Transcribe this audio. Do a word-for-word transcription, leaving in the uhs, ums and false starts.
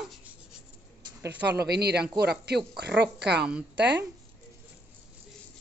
per farlo venire ancora più croccante.